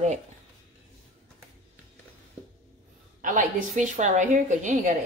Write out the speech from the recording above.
That. I like this fish fry right here because you ain't got to